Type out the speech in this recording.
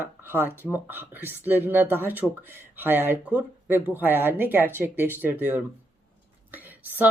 Hakim, hırslarına daha çok hayal kur ve bu hayalini gerçekleştir diyorum.